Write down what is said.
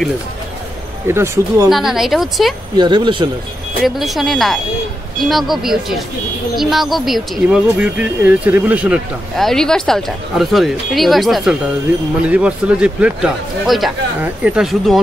এটা শুধু না না না, এটা হচ্ছে ইয়া রেভলিউশনের, রেভলিউশনের না, ইমাগো বিউটির, ইমাগো বিউটি, ইমাগো বিউটির হচ্ছে রেভলিউশনেরটা, রিভার্সালটা, আরে সরি রিভার্সালটা, মানে রিভার্সালের যে প্লেটটা ওইটা, এটা শুধু।